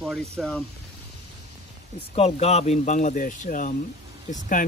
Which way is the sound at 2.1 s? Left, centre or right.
Left.